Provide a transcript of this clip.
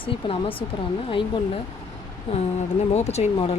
இப்போ நம்ம சூப்பரான ஐம்பொன்னில் அது என்ன மோப்பு செயின் மாடல்.